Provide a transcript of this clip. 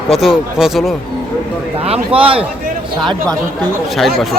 কত খরচ হলো? দাম কয় 60-62। 60-62।